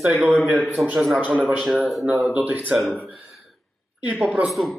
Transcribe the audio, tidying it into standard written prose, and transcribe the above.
Te gołębie są przeznaczone właśnie do tych celów. I po prostu.